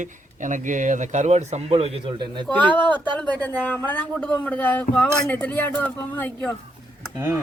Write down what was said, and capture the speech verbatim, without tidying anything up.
எனக்கு அந்த கருவாடு சம்பல் வைக்க சொல்லிட்டேன் நெத்திலி. கோவா ஒத்தாலும் போயிட்டு வந்தேன். நம்மளை தான் கூட்டு போக முடியாது. கோவா நெத்திலியாட்டு வைப்போம்னு வைக்கும். ஆ.